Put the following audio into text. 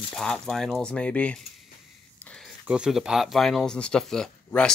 Pop vinyls, maybe. Go through the pop vinyls and stuff the rest.